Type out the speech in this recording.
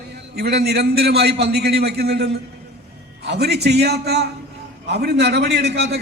ഇവിടെ നിരന്തരമായി പന്തിക്കടി വയ്ക്കുന്നുണ്ടെന്ന്. അവര് ചെയ്യാത്ത, അവര് നടപടിയെടുക്കാത്ത.